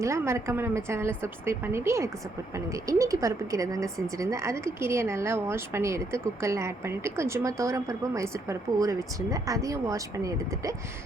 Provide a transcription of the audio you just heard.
மறக்காமல் நம்ம சேனலை சப்ஸ்கிரைப் பண்ணிவிட்டு எனக்கு சப்போர்ட் பண்ணுங்கள். இன்றைக்கி பருப்பு கீரை தாங்க செஞ்சுருந்தேன். அதுக்கு கீரையை நல்லா வாஷ் பண்ணி எடுத்து குக்கரில் ஆட் பண்ணிவிட்டு கொஞ்சமாக துவரம் பருப்பு, மைசூர் பருப்பு ஊற வச்சுருந்தேன். அதையும் வாஷ் பண்ணி எடுத்துகிட்டு